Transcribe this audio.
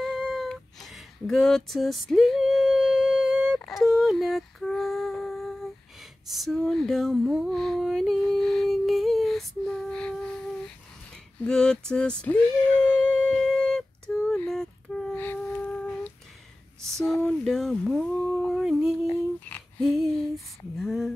Go to sleep, do not cry. Soon the morning is nigh. Go to sleep, do not cry. Soon the morning is nigh.